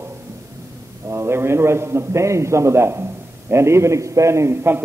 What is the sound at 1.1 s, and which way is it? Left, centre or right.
A man's voice, right.